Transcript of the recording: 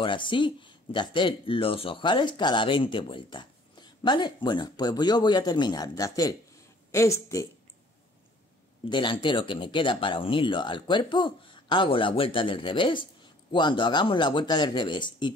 Ahora sí, de hacer los ojales cada 20 vueltas, ¿vale? Bueno, pues yo voy a terminar de hacer este delantero que me queda para unirlo al cuerpo. Hago la vuelta del revés. Cuando hagamos la vuelta del revés y